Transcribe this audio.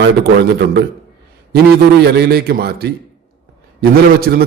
ആയിട്ട് കുഴഞ്ഞിട്ടുണ്ട്. ഇനി ഇതൊരു ഇലയിലേക്ക് മാറ്റി ഇന്നലെ വെച്ചിരുന്ന.